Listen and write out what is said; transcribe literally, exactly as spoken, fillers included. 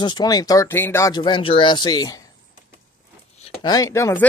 This twenty thirteen Dodge Avenger S E. I ain't done a video.